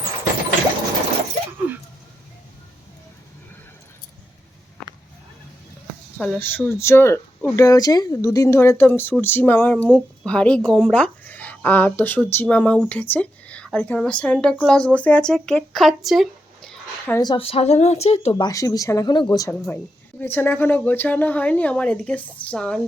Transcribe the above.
চলো, সূর্য উঠেছে। দুদিন ধরে তো সূর্যি মামার মুখ ভারী গোমড়া, আর তো সূর্যি মামা উঠেছে। আর এখানে আমার সান্টা ক্লজ বসে আছে, কেক খাচ্ছে। এখানে সব সাজানো আছে। তো বাসি বিছানা এখনো গোছানো হয়নি, বিছানা এখনো গোছানো হয়নি। আমার এদিকে স্নান।